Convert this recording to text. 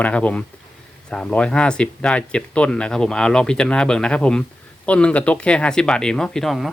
นะครับผม350ได้7ต้นนะครับผมเอาลองพิจารณาเบิ่งนะครับผมต้นหนึ่งก็ตกแค่50 บาทเองเนาะพี่น้องเนาะ